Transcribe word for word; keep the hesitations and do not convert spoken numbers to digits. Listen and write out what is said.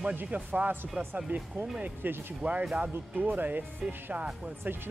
Uma dica fácil para saber como é que a gente guarda a adutora é fechar. Se a gente